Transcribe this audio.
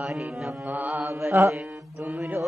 न पावत तुमरो।